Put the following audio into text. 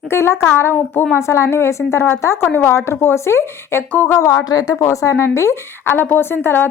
ఇంకా ఇలా కారం, ఉప్పు, మసాలా అన్నీ వేసిన తర్వాత కొన్ని వాటర్ పోసి, ఎక్కువగా వాటర్ అయితే పోసానండి. అలా పోసిన తర్వాత.